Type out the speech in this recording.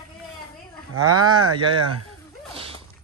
Ah, ya, ya.